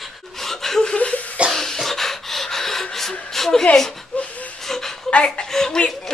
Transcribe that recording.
Okay. We.